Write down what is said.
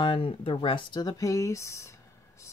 On the rest of the piece.